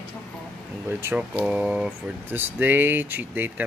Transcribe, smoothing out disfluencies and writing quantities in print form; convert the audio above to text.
Choco. Boy Choco. For this day, cheat date kami.